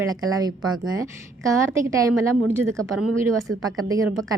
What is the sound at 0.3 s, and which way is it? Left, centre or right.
A woman's voice, centre.